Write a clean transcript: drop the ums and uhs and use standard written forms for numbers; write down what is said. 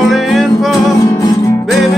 For. Baby.